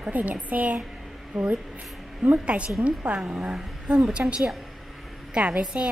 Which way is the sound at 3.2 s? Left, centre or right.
Centre.